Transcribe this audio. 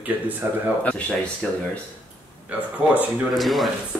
Get this type of help. So should I just steal yours? Of course, you can do whatever you want.